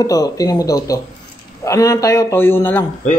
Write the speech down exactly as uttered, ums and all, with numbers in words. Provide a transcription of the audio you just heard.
Ito, tingnan mo daw to. Ano na tayo, toyo na lang. Uy,